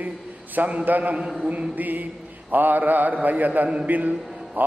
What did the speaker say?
சந்தனம் உந்தி ஆறார் வயலன்பில்.